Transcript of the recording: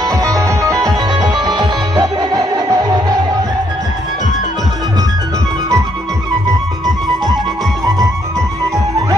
(no speech)